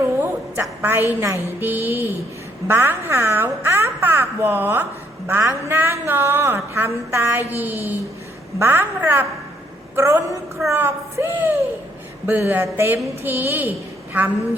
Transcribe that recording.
รู้จะไปไหนดี บางหาวอ้าปากหวอ บางหน้างอทำตายี บางรับ กรนครอกฟี่ เบื่อเต็มทีทำ